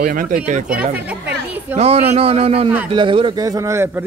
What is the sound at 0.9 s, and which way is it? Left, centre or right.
Chatter, centre.